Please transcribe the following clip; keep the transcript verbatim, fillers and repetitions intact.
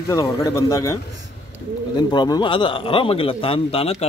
ಹೊರಗಡೆ ಬಂದಾಗ ಅದೇನು ಪ್ರಾಬ್ಲಮ್ ಅದು ಆರಾಮಾಗಿಲ್ಲ, ತಾನು ತಾನ.